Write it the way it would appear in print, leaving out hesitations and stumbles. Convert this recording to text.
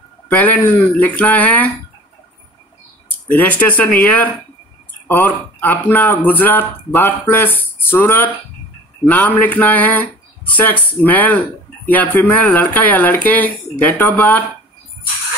पहले लिखना है रजिस्ट्रेशन ईयर और अपना गुजरात, बर्थ प्लेस सूरत, नाम लिखना है, सेक्स मेल या फीमेल, लड़का या लड़के, date of birth.